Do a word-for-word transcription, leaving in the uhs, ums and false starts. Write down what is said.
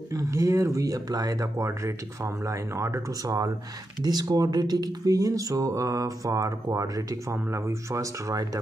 Here we apply the quadratic formula in order to solve this quadratic equation. So uh, for quadratic formula, we first write the